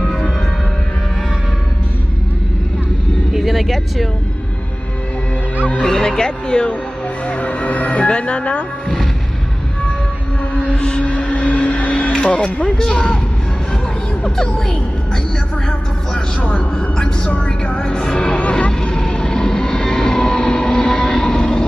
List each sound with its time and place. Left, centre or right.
3.3 s vehicle: centre
5.8 s music: centre
6.0 s speech: left
7.2 s speech: left
10.7 s a sound: left
11.1 s a sound: left
12.9 s speech: left
14.2 s speech: centre
16.3 s speech: left
16.9 s speech: centre
17.3 s speech: left
17.8 s speech: centre
18.1 s speech: left
18.7 s vehicle: centre